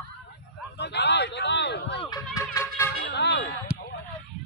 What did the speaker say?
Từ từ, từ từ. Từ từ.